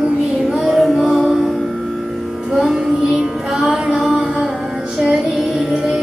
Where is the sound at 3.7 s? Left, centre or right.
Right.